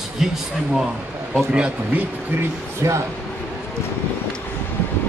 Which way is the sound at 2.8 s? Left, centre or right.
Right.